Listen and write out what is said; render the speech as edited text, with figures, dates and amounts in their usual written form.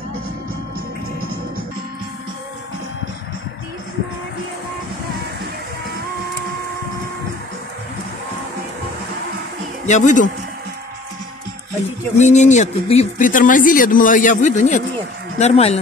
Я выйду? Хотите? Не, нет, вы притормозили, я думала, я выйду. Нет, Нет. Нормально.